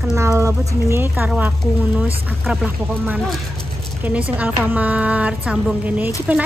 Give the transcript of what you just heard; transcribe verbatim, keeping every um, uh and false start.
Kenal apa jenenge karo aku ngono, wis akrab lah pokoknya. Kene sing Alfamart sambung kene iki penak.